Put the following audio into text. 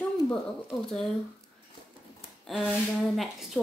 But it'll do. And then the next